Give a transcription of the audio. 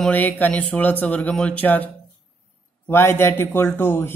1 आणि 16चं वर्गमूळ 4. Y that equal to.